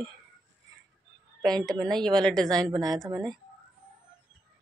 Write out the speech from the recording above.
Pant में ना ये वाला डिज़ाइन बनाया था मैंने।